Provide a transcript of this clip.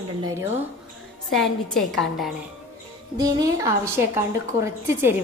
കൊണ്ടുള്ളൊരു sandwich ആയിക്കാണ്ടാണ്. ഇതിന് ആവശ്യമാക്കാണ്ട് കുറച്ച്.